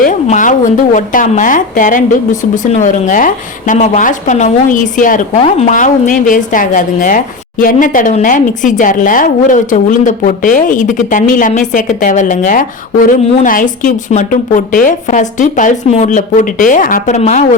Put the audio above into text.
மாவு வந்து ஒட்டாமல் திரண்டு புசு புசுன்னு வருங்க. நம்ம வாஷ் பண்ணவும் ஈஸியாக இருக்கும், மாவுமே வேஸ்ட் ஆகாதுங்க. எண்ணெய் தடவுன மிக்சி ஜாரில் ஊற வச்ச உளுந்தை போட்டு இதுக்கு தண்ணி எல்லாமே சேர்க்க தேவையில்லைங்க. ஒரு 3 ஐஸ் க்யூப்ஸ் மட்டும் போட்டு ஃபஸ்ட்டு பல்ஸ் மோடில் போட்டுட்டு அப்புறமா.